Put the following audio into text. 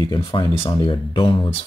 You can find this under your downloads.